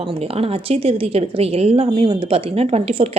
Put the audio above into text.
வாங்க முடியும். ஆனால் அட்சய திருதிக்கு எடுக்கிற எல்லாமே வந்து பார்த்திங்கன்னா 24.